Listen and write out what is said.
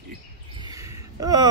Oh.